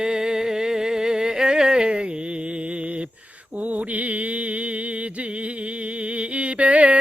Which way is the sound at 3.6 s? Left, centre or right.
Right.